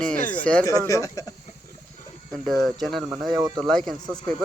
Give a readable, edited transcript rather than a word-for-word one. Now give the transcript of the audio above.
Share કરજો. And ચેનલમાં નયા હો તો like and subscribe.